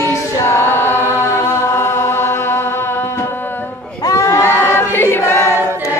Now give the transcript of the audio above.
Happy birthday.